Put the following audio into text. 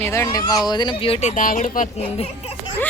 ఇదండి మా వదిన బ్యూటీ దాగుడిపోతుంది.